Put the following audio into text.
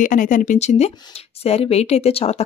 అని అయితే అనిపించింది. శారీ వెయిట్ అయితే చాలా.